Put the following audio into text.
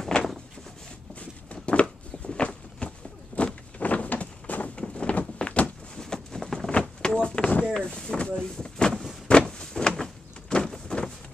Go up the stairs too, buddy.